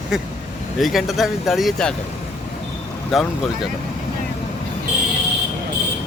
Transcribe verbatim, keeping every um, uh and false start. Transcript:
এইখানটাতে আমি দাঁড়িয়ে চা খাই, দারুণ করে চাটা।